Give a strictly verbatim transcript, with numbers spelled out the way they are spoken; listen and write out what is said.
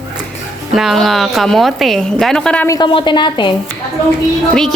Ng ah, kamote. Gaano karami kamote natin? Tatlong kilo. three.